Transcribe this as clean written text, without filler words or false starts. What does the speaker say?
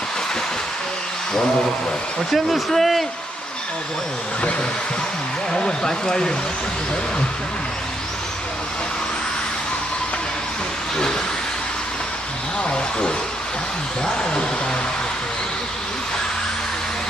1 minute left. Watch in the straight. Oh boy. Almost back. Now, 4.